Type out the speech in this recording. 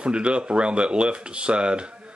Opened it up around that left side.